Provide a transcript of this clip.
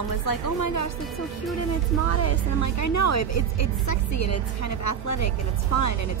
Was like, oh my gosh, that's so cute and it's modest. And I'm like, I know, it's sexy and it's kind of athletic and it's fun and it's